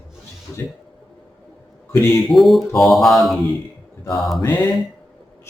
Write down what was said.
그지? 그리고 더하기, 그 다음에.